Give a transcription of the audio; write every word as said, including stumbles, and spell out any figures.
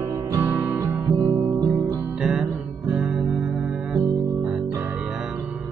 Dan tak ada yang.